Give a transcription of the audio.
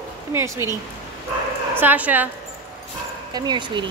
Come here, sweetie. Sasha, come here, sweetie.